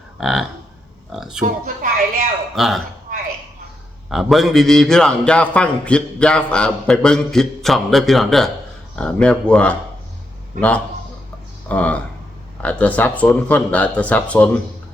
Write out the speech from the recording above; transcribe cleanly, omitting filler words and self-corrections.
ชุด โค้งสุดท้ายแล้ว ใช่ เบิ่งดีๆ พี่น้อง อย่าฟังผิด อย่าไปเบิ่งผิดช่องเด้อพี่น้องเด้อ แม่บัวเนาะ อาจจะสับสน คนอาจจะสับสน